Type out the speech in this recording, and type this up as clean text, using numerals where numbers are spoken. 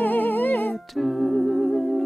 To.